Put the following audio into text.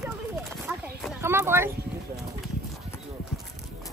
Over here. Okay. Come on, boys.